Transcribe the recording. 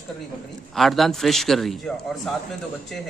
कर रही बकरी। 8 दांत फ्रेश कर रही। जी, और साथ में 2 बच्चे हैं।